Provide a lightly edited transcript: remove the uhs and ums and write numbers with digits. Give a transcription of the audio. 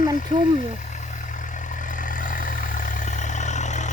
มันชุ่มอยู่